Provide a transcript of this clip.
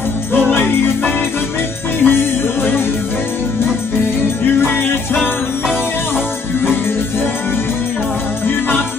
The way you make me feel, the way you make me feel. You really turn me on. You really turn me on. You knock